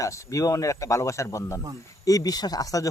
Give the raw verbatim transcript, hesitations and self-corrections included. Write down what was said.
বিবাহের একটা ভালোবাসার বন্ধন, এই বিশ্বাস আস্থা।